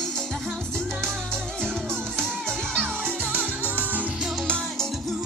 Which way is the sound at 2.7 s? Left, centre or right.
Right.